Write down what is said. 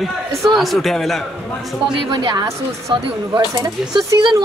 सो हाँस उठ्या बेला। पक्कै पनि हाँसो सधैँ हुनुपर्छ, होइन? So season.